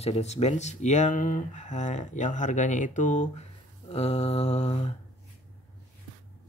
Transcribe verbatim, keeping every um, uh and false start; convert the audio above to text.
Mercedes-Benz yang yang harganya itu eh,